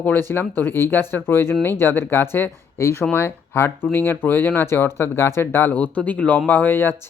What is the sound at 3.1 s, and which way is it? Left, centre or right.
Speech, left.